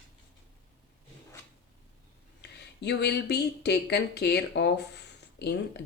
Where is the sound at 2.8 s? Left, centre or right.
Left.